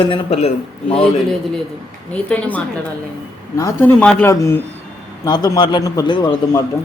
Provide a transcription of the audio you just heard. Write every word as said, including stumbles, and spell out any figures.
అయినా పర్లేదు, మా వాళ్ళు. లేదు లేదు లేదు, నీతోనే మాట్లాడాలి నేను. నాతోనే మాట్లాడు, నాతో మాట్లాడినా పర్లేదు, వాళ్ళతో మాట్లాడినా.